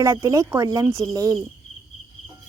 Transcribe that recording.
കേരളത്തിലെ കൊല്ലം ജില്ലയിൽ.